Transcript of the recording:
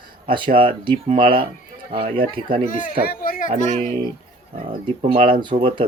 अशा दीपमाळा या ठिकाणी दिसतात आणि दीपमाळांसोबतच.